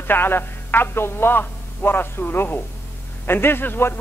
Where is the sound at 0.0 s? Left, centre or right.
Left.